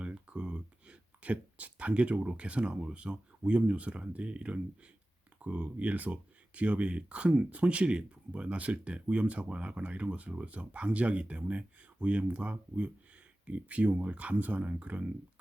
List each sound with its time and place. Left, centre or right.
0.0 s speech: centre